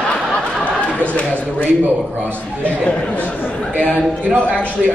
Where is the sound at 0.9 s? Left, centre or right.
Left.